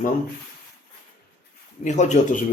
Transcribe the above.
Mam. Nie chodzi o to, żeby